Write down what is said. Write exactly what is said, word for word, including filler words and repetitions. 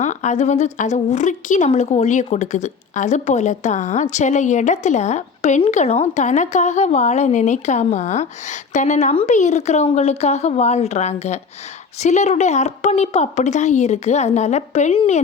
அது வந்து அதை உருக்கி நம்மளுக்கு ஒளியை கொடுக்குது. அது போல தான் சில இடத்துல பெண்களும் தனக்காக வாழ நினைக்காம தன்னை நம்பி இருக்கிறவங்களுக்காக வாழ்கிறாங்க. சிலருடைய அர்ப்பணிப்பு அப்படி தான் இருக்குது. அதனால பெண்.